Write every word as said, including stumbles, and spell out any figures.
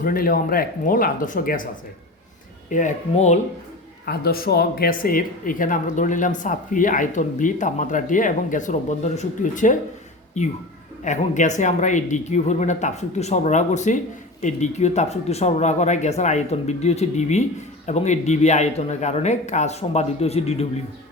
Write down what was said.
ধরে নিলাম আমরা এক মোল আদর্শ গ্যাস আছে। এই এক মোল আদর্শ গ্যাসের এখানে আমরা ধরে নিলাম চাপ পি, আয়তন ভি, তাপমাত্রা টি এবং গ্যাসের অভ্যন্তরীণ শক্তি হচ্ছে ইউ. এখন গ্যাসে আমরা এই ডিকিউ পরিমাণে তাপশক্তি সরবরাহ করছি। এই ডিকিউ তাপশক্তি সরবরাহ করায় গ্যাসের আয়তন বৃদ্ধি হচ্ছে ডিভি এবং এই ডিভি আয়তনের কারণে কাজ সম্পাদিত হচ্ছে ডিডব্লিউ।